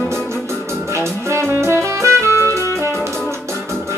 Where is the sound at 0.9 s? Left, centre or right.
Right.